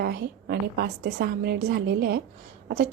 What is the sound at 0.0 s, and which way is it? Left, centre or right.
A woman's voice, right.